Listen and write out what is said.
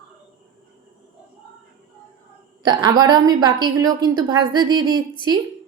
তা আবারও আমি বাকিগুলো কিন্তু ভাজতে দিয়ে দিচ্ছি।